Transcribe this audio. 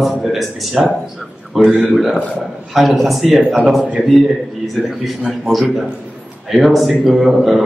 Offre spéciale. والحاجة الخاصية بتاع l'offre هذه اللي زاد كيف مش موجودة ailleurs, c'est que.